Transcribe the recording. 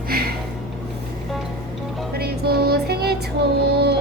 그리고 생일초.